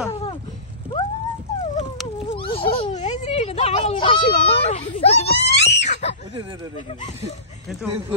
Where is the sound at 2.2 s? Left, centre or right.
Centre.